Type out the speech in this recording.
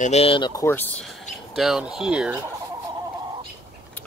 And then, of course, down here,